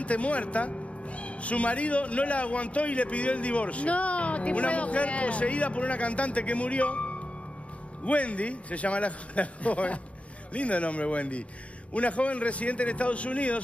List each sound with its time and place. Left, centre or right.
0.0 s speech: left